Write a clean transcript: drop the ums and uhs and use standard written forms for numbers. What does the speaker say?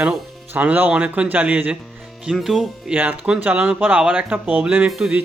কেন সানুদাও অনেকক্ষণ চালিয়েছে, কিন্তু এতক্ষণ চালানোর পর আবার একটা প্রবলেম একটু দিচ্ছে।